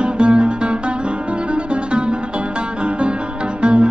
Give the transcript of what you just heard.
(no speech)